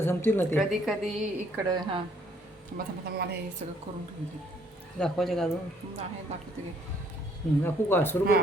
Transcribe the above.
संपतील ना ते. कधी कधी इकडं. हां, थांबा थांबा थांबा, मला हे सगळं करून ठेवू दे. दाखवायचे का अजून? आहे, दाखवते की. दाखवू का? सुरू करू?